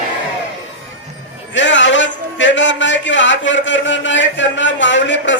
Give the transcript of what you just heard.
जे आवाज देणार नाही किंवा हात वर करणार नाही त्यांना माऊली.